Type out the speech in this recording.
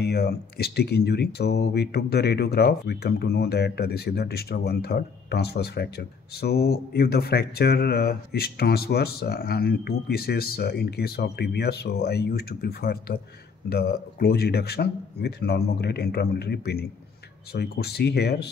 Stick injury. So we took the radiograph, we come to know that this is the distal 1/3 transverse fracture. So if the fracture is transverse and in two pieces in case of tibia, so I used to prefer the closed reduction with normograde intramedullary pinning. So you could see here.